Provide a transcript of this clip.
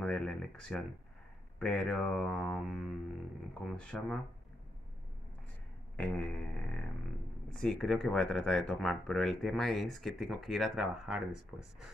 De la elección. Pero, ¿cómo se llama? Sí, creo que voy a tratar de tomar, pero el tema es que tengo que ir a trabajar después.